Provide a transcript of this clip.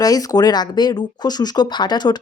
করে রাখবে। রুক্ষ শুষ্ক ফাটা ঠোঁট।